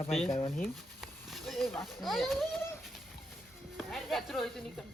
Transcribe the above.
કરવાની. કચરો હોય તો નીકળ.